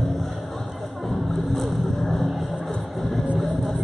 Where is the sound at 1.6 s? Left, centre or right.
Centre.